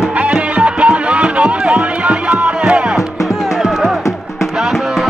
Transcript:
اہل علاقہ زوردار تاڑیاں یار۔